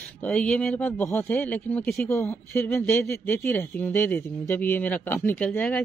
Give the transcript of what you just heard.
तो ये मेरे पास बहुत है, लेकिन मैं किसी को फिर मैं देती रहती हूँ, दे देती हूँ। जब ये मेरा काम निकल जाएगा।